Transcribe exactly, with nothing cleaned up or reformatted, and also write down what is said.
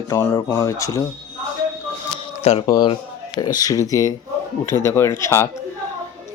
একটা অন্যরকমভাবে ছিল। তারপর সিঁড়ি দিয়ে উঠে দেখো এটা ছাদ।